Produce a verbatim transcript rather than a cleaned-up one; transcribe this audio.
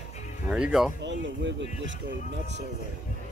There you go. All the women just go nuts over it.